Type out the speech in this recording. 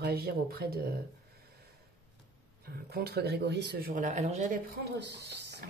Agir contre Grégory ce jour-là. Alors j'allais prendre.